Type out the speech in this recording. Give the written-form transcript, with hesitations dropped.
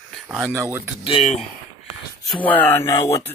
I know what to do. Swear I know what to